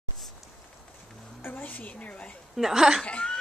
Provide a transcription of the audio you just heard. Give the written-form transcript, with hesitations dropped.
Are my feet in your way? No. Okay.